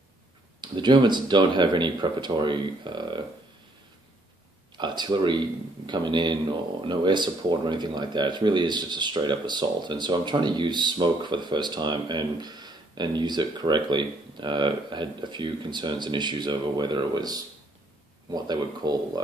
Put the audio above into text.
The Germans don't have any preparatory artillery coming in or no air support or anything like that. It really is just a straight up assault. And so I'm trying to use smoke for the first time and use it correctly. I had a few concerns and issues over whether it was what they would call